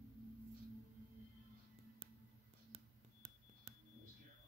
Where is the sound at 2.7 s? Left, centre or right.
Right.